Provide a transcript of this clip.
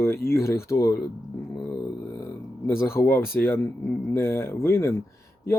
Ігри, хто не заховався, я не винен. Я